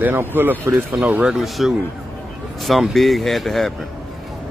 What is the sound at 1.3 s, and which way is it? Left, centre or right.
Speech, centre.